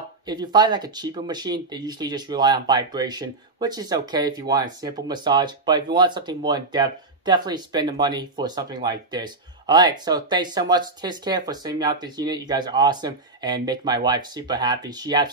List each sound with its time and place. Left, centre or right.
0.3 s speech: centre